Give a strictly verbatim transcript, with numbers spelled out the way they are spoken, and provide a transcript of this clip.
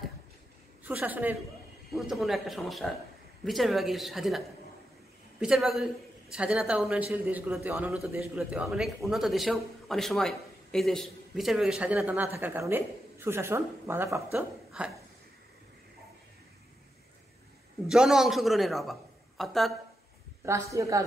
সুশাসনের গুরুত্বপূর্ণ একটা সমস্যা বিচার বিভাগের স্বাধীনতা। বিচার বিভাগের স্বাধীনতা উন্নয়নশীল দেশগুলোতে, অনুন্নত দেশগুলোতে, অনেক উন্নত দেশেও অনেক সময় এই যে বিচার বিভাগের স্বাধীনতা না থাকার কারণে সুশাসন বাধাপ্রাপ্ত হয়। জন অংশগ্রহণের অভাব, অর্থাৎ রাষ্ট্রীয় কাজ।